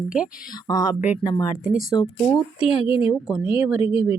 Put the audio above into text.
ನಿಮಗೆ ಅಪ್ಡೇಟ್ನ ಮಾಡ್ತೀನಿ. ಸೊ ಪೂರ್ತಿಯಾಗಿ ನೀವು ಕೊನೆಯವರೆಗೆ.